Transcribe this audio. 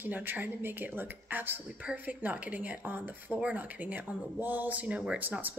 Trying to make it look absolutely perfect, not getting it on the floor, not getting it on the walls, where it's not supposed.